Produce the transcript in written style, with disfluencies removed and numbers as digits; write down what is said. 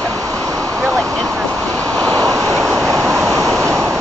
Really interesting.